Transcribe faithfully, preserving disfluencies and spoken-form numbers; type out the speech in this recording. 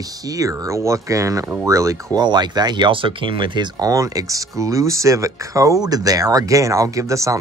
Here, looking really cool. I like that. He also came with his own exclusive code there. Again, I'll give this out.